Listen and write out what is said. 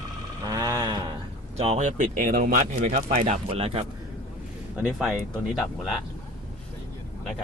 จอก็จะปิดเองอัตโนมัติเห็นไหมครับ ไฟดับหมดแล้วครับ ตอนนี้ไฟตัวนี้ดับหมดแล้ว